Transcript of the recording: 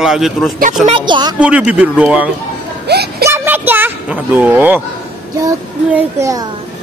Lagi terus bosan. Ya. Budi bibir doang. Jamek ya. Aduh. Jamek ya.